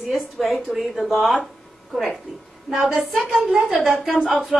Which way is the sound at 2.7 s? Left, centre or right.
Centre.